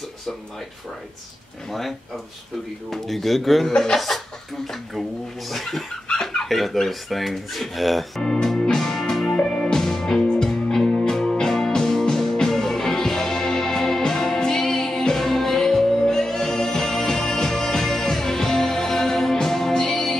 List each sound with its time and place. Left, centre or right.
1.7 s speech: centre
3.7 s speech: centre
5.5 s speech: centre
8.2 s music: centre
9.4 s music: left
9.8 s music: centre